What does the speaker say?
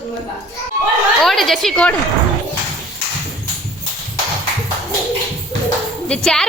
ஓடு ஜஸ்விக், ஓடு. இந்த சேர்.